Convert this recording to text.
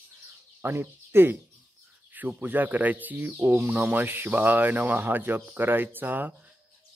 आणि ते शिवपूजा करायची, ओम नमः शिवाय नमः जप करायचा.